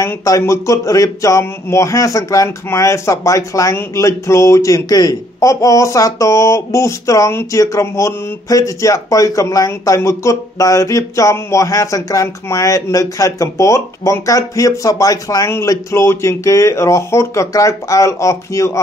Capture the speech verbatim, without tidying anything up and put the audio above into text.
តែមួយគត់រៀបចំមហាសង្ក្រាន្តខ្មែរសប្បាយខ្លាំងលេចធ្លោជាងគេ។ អបអរសាទរ Boost Strong ជាក្រុមហ៊ុនភេសជ្ជៈប៉ូវកម្លាំងតែមួយគត់ដែលរៀបចំមហាសង្ក្រាន្តខ្មែរនៅខេត្តកំពត បង្កើតភាពសប្បាយខ្លាំងលេចធ្លោជាងគេរហូតក៏ក្រៅផ្អើលអស់ភ្ញៀវ។